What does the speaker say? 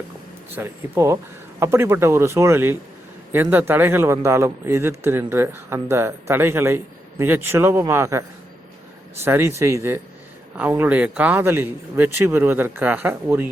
இருக்கும். சரி, இப்போது அப்படிப்பட்ட ஒரு சூழலில் எந்த தடைகள் வந்தாலும் எதிர்த்து நின்று அந்த தடைகளை மிகச் சுலபமாக சரி செய்து அவங்களுடைய காதலில் வெற்றி பெறுவதற்காக ஒரு